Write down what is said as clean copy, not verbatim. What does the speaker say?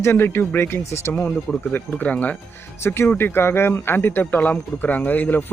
Regenerative braking சிஸ்டமும் வந்து கொடுக்குறாங்க. செக்யூரிட்டிக்காக anti theft அலாம் கொடுக்குறாங்க. இதில்.